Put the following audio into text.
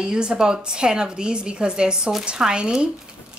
I use about 10 of these because they're so tiny.